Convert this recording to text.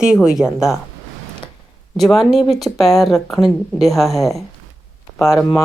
ਹੋਈ ਜਾਂਦਾ। ਜਵਾਨੀ ਵਿੱਚ ਪੈਰ ਰੱਖ ਰਿਹਾ ਹੈ, ਪਰ।